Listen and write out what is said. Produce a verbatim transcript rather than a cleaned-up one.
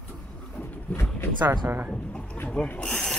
Sorry, sorry.